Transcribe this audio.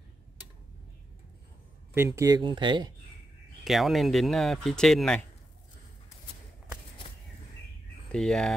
Bên kia cũng thế, kéo lên đến phía trên này. Thì